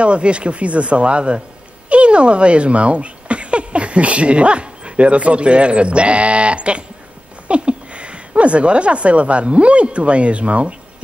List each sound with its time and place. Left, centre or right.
0.0 s speech: right